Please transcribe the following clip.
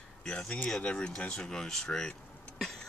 Yeah, I think he had every intention of going straight.